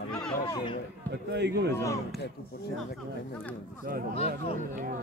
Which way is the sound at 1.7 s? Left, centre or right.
Centre.